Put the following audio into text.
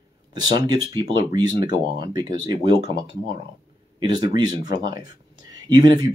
The sun gives people a reason to go on because it will come up tomorrow. It is the reason for life. Even if you